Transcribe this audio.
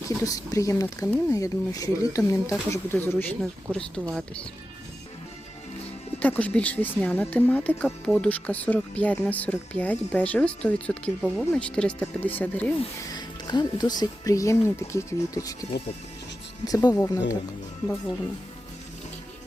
Досить приємна тканина, я думаю, що і літом ним також буде зручно користуватись. І також більш весняна тематика, подушка 45 на 45, бежева, 100% бавовна, 450 гривень. Така досить приємні такі квіточки. Хлопок. Це бавовна, так. Бавовна. Бавовна.